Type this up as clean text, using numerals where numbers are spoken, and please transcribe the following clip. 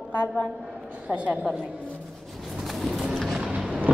قلبا تشکر می‌کنم.